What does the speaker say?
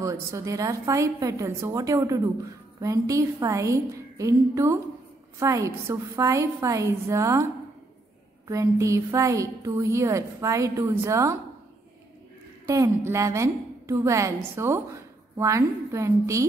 So there are 5 petals. So what you have to do? 25 into 5. So 5 5s are 25. 2 here. 5 2s are 10, 11, 12. So 120.